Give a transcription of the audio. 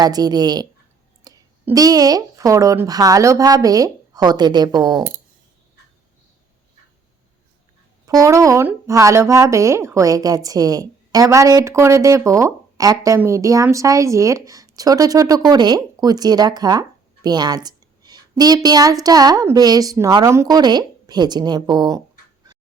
জিরে দিয়ে ফোড়ন ভালোভাবে হতে দেব। ফোড়ন ভালোভাবে হয়ে গেছে। এবার এড করে দেব একটা মিডিয়াম সাইজের ছোট ছোট করে কুচিয়ে রাখা পেঁয়াজ। দিয়ে পেঁয়াজটা বেশ নরম করে ভেজে নেব।